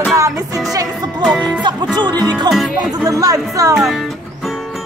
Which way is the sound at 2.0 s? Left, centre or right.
Right.